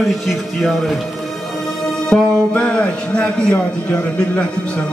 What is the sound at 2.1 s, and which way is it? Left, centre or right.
A man's voice, left.